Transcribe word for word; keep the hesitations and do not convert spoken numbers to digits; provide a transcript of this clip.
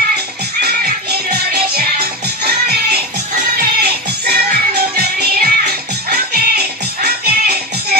Anak Indonesia, hore, hore, selalu gembira. Oke, oke.